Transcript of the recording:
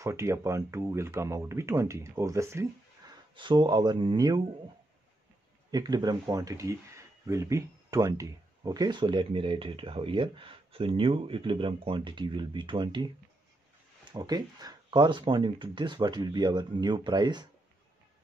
40 upon 2 will come out to be 20, obviously. So our new equilibrium quantity will be 20. Okay, so let me write it here. So new equilibrium quantity will be 20. Okay, corresponding to this, what will be our new price?